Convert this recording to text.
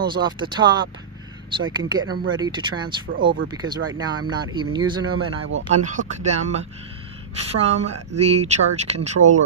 Off the top so I can get them ready to transfer over, because right now I'm not even using them, and I will unhook them from the charge controller.